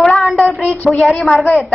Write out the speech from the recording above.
Underbridge भुयारी मार्ग येतात.